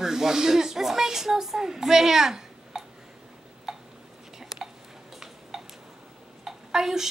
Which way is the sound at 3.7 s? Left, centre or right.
Centre.